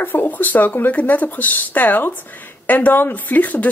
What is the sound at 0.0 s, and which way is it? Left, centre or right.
Speech, left.